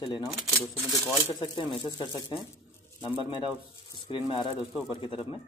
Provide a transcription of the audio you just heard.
लेना हो तो दोस्तों मुझे कॉल कर सकते हैं, मैसेज कर सकते हैं। नंबर मेरा स्क्रीन में आ रहा है दोस्तों ऊपर की तरफ में।